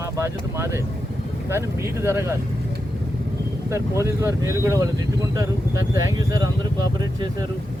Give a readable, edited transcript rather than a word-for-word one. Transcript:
మా బాధ్యత మాదే, కానీ మీకు జరగాలి సార్. పోలీసు వారు మీరు కూడా వాళ్ళు తిట్టుకుంటారు, కానీ thank you sir, అందరూ కోఆపరేట్ చేశారు.